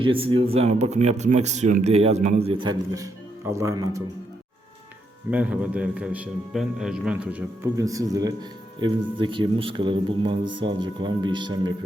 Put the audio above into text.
Ücretsiz yıldızname bakımı yaptırmak istiyorum diye yazmanız yeterlidir. Allah'a emanet olun. Merhaba değerli kardeşlerim, ben Ercüment Hoca. Bugün sizlere evinizdeki muskaları bulmanızı sağlayacak olan bir işlem yapıyorum.